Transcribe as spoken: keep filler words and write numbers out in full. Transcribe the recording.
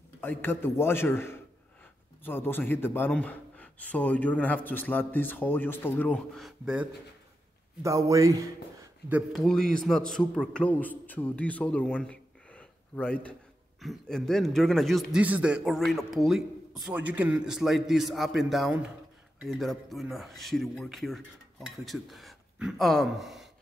I cut the washer so it doesn't hit the bottom. So you're gonna have to slot this hole just a little bit. That way the pulley is not super close to this other one, right? And then you're gonna use, this is the original pulley, so you can slide this up and down. I ended up doing a shitty work here. I'll fix it. Um,